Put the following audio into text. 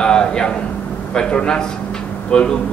Yang Petronas perlu.